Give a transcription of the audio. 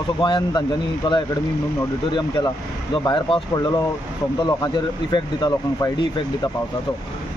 असो गोंयान तांच्यांनी कला एकेडमी म्हणून ऑडिटोरियम केला, जो भायर पावस पडलेलो सोमतो लोकांचेर इफेक्ट दिता, लोकांक 5D effect दिता पावसाचो.